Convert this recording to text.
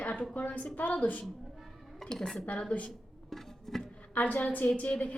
আটক করা হয়েছে তারা দোষী, ঠিক আছে, তারা দোষী। আর যারা চেয়ে চেয়ে দেখে।